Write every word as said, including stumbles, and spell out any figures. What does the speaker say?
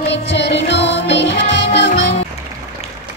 चरणों में है नमन।